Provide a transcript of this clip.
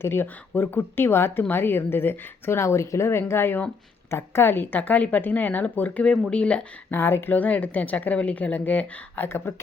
தெரியும், ஒரு குட்டி வாத்து மாதிரி இருந்தது. ஸோ நான் 1 கிலோ வெங்காயம், தக்காளி பார்த்திங்கன்னா என்னால் பொறுக்கவே முடியல. நான் 1/2 கிலோ தான் எடுத்தேன். சக்கரவள்ளி கிழங்கு, அதுக்கப்புறம்.